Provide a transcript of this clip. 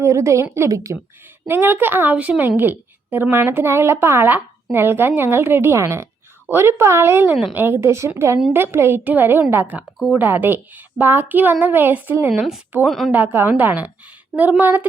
വെറുതെയും ലഭിക്കും. നിങ്ങൾക്ക് ആവശ്യമെങ്കിൽ നിർമ്മാണത്തിനായുള്ള പാള നൽകാൻ ഞങ്ങൾ റെഡിയാണ്. ഒരു പാളയിൽ നിന്നും ഏകദേശം 2 പ്ലേറ്റ് വരെ ഉണ്ടാക്കാം. കൂടാതെ ബാക്കി വന്ന വേസ്റ്റിൽ നിന്നും സ്പൂൺ ഉണ്ടാക്കാവുന്നതാണ്. നിർമ്മാണത്തിന്.